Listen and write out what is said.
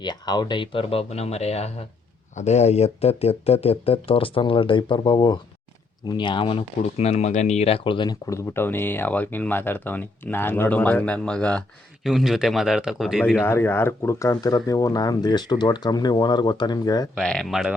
ಯಾವ ಡೈಪರ್ ಬಾಬುನ ಮರೆಯ? ಅದೇ ಎತ್ತೆತ್ ಎತ್ತೆತ್ ಎತ್ತೆತ್ ತೋರಿಸ್ತಾನಲ್ಲ ಡೈಪರ್ ಬಾಬು. ಇವ್ನು ಯಾವನ ಕುಡುಕ್ ನನ್ನ ಮಗ, ನೀರು ಹಾಕೊಳ್ದಾನೆ ಕುಡ್ದ್ಬಿಟ್ಟವನೇ. ಯಾವಾಗ ನೀನು ಮಾತಾಡ್ತಾವನೆ. ನಾನು ನೋಡು ಮಗ, ನನ್ನ ಮಗ ಇವನ್ ಜೊತೆ ಮಾತಾಡ್ತಾ ಕೂತಿದ್ದೀನಿ. ಯಾರು ಯಾರು ಕುಡ್ಕ ಅಂತಿರೋದು ನೀವು? ನಾನು ಎಷ್ಟು ದೊಡ್ಡ ಕಂಪ್ನಿ ಓನರ್ ಗೊತ್ತಾ ನಿಮಗೆ? ಮಡಗ.